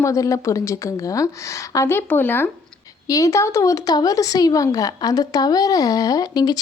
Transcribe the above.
முதல்ல புரிஞ்சுக்குங்க. அதே போல் ஏதாவது ஒரு தவறு செய்வாங்க, அந்த தவறை நீங்கள்.